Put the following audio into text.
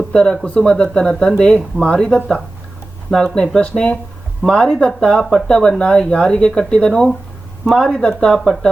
ಉತ್ತರ ಕುಸುಮದತ್ತನ ತಂದೆ ಮಾರಿದತ್ತ. ನಾಲ್ಕನೇ ಪ್ರಶ್ನೆ, ಮಾರಿದತ್ತ ಪಟ್ಟವನ್ನು ಯಾರಿಗೆ ಕಟ್ಟಿದನು? ಮಾರಿದತ್ತ ಪಟ್ಟ.